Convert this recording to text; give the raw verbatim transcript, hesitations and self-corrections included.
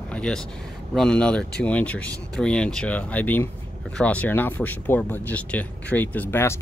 I guess, run another two inch or three inch uh, I-beam across here, not for support, but just to create this basket.